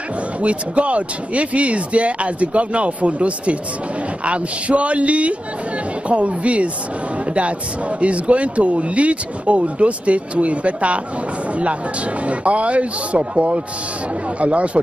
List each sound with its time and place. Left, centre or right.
0.4 s speech: right
8.0 s speech: right
12.3 s speech: right